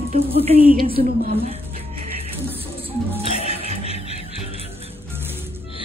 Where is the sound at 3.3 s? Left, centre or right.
Centre.